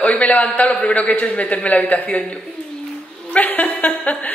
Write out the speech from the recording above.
Hoy me he levantado, lo primero que he hecho es meterme en la habitación. Yo.